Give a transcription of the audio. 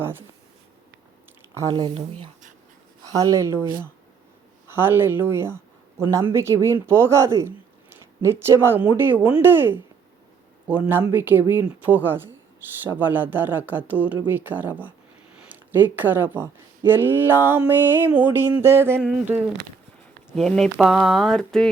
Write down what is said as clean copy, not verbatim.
ஹல்லேலூயா, ஹல்லேலூயா, ஹல்லேலூயா. உன் நம்பிக்கை வீண் போகாது. நிச்சயமாக முடிவு உண்டு. உன் நம்பிக்கை வீண் போகாது. ஷபல தர கதூர் கரபா ரீக்கரபா. எல்லாமே முடிந்ததென்று என்னை பார்த்து.